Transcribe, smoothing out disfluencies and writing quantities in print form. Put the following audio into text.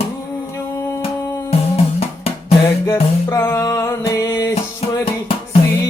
ജഗത്പ്രാണേശ്വരി Shri.